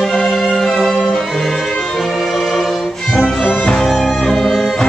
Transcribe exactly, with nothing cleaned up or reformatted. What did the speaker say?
(no speech)